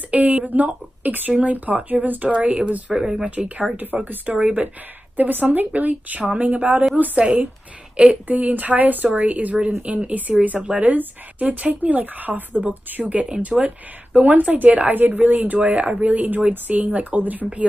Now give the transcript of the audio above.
It's a not extremely plot-driven story. It was very much a character-focused story, but there was something really charming about it. I will say, the entire story is written in a series of letters. It did take me like half of the book to get into it, but once I did, I did really enjoy it. I really enjoyed seeing like all the different